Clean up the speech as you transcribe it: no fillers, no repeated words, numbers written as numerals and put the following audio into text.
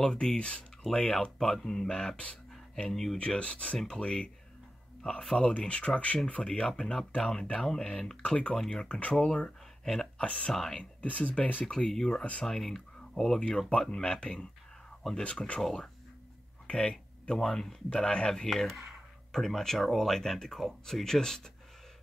Of these layout button maps, and you just simply follow the instruction for the up and up, down and down, and click on your controller and assign. This is basically you're assigning all of your button mapping on this controller. Okay, the one that I have here pretty much are all identical. So you just